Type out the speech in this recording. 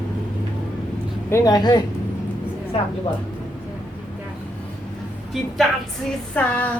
เป็นไงเฮ้ย แซ่บอยู่บ่ล่ะ จี๊ดจ๊าดซีดซา